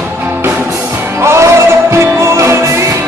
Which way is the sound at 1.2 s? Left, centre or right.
Right.